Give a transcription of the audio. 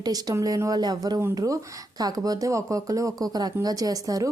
ఇష్టం లేని వాళ్ళు ఎవ్వరు ఉండరు. కాకపోతే ఒక్కొక్కరు ఒక్కొక్క రకంగా చేస్తారు.